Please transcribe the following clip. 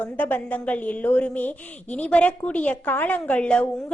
சொந்த பந்தங்கள் எல்லோருமே இனி வரக்கூடிய காலங்கள்ல.